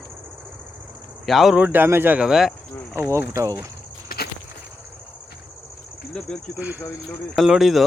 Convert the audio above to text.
ಯಾವ road damage ಆಗವೆ ಅವು ಹೋಗ್ಬಿಟ್ಟವು ಅವು. ಇಲ್ಲೇ ಬೇರೆ ಕಿತ್ತೋಗಿ ಸರ್, ಇಲ್ಲಿ ನೋಡಿ. ಅಲ್ಲಿ ನೋಡಿ ಇದು.